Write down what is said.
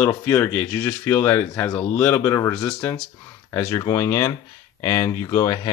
Little feeler gauge. You just feel that it has a little bit of resistance as you're going in, and you go ahead.